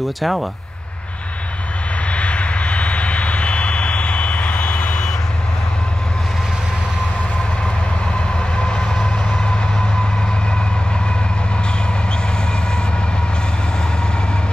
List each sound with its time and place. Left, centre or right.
0.2 s speech: centre
2.0 s vehicle: centre
8.4 s train: centre